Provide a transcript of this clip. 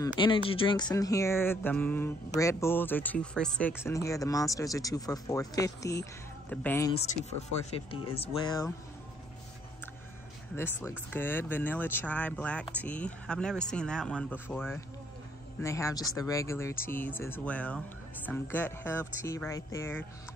Energy drinks in here. The Red Bulls are 2 for $6 in here. The Monsters are 2 for $4.50. The Bangs 2 for $4.50 as well. This looks good. Vanilla chai black tea. I've never seen that one before. And they have just the regular teas as well. Some gut health tea right there.